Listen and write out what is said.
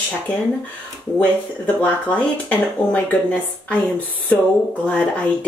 Check-in with the black light, and oh my goodness, I am so glad I